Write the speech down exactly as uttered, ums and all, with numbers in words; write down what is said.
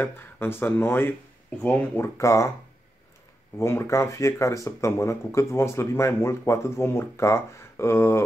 Însă noi vom urca, vom urca în fiecare săptămână, cu cât vom slăbi mai mult, cu atât vom urca. Uh,